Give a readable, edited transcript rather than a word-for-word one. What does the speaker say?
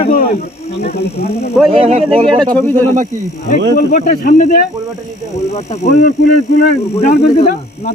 কই এদিকে দেখি একটা ছবি তুলে। এই কোলবারটা সামনে দে, ওই কুলে কুলে দাঁড় করে দাও।